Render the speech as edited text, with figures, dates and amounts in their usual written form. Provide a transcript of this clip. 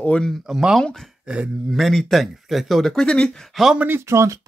Own amount, and many thanks. Okay, so the question is, how many